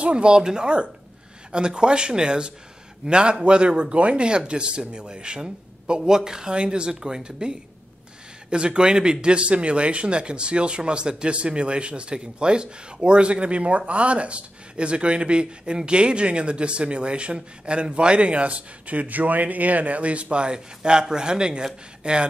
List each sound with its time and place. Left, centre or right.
0.0 s speech: right